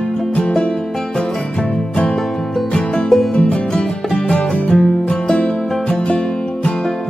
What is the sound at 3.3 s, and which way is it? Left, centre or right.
Music, left.